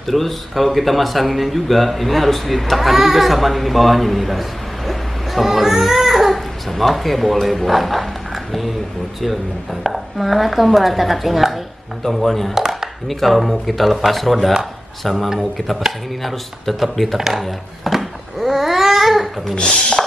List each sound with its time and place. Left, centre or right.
0.0 s speech: centre
9.8 s speech: centre
12.5 s a sound: centre
13.1 s speech: centre
17.4 s babbling: centre
19.5 s speech: centre